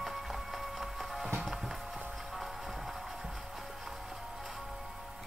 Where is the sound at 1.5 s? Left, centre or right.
Centre.